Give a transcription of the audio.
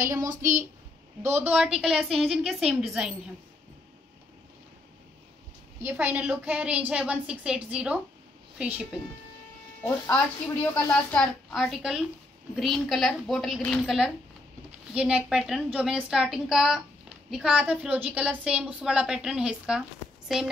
Mostly दो दो article ऐसे हैं जिनके सेम डिजाइन है। ये फाइनल लुक है, रेंज है 1680, फ्री शिपिंग। और आज की वीडियो का last article green colour, bottle green colour. ये नेक पैटर्न जो मैंने स्टार्टिंग का दिखाया था फिरोजी कलर, सेम उस वाला पैटर्न है इसका, सेम।